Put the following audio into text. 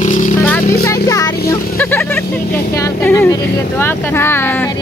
भाभी मैं जा रही हूँ। ठीक है, ख्याल करना, मेरे लिए दुआ करना। हाँ।